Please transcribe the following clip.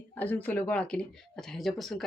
अजून फुलं गोळा केली. आता ह्याच्यापासून काय.